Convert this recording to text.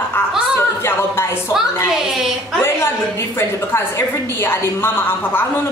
Ask you if you go buy something nice. Weh unu a do differently? Because every day a di mama and papa. I know